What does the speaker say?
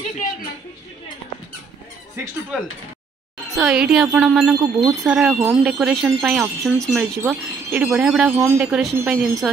6 to 12. Show ଏଇଠି ଆପଣମାନଙ୍କୁ ବହୁତ ସାରା ହୋମ୍ ଡେକୋରେସନ୍ ପାଇଁ ଅପସନ୍ସ ମିଳିଯିବ। ଏଇଠି ବଢ଼ିଆ ବଢ଼ିଆ ହୋମ୍ ଡେକୋରେସନ୍ ପାଇଁ ଜିନିଷ।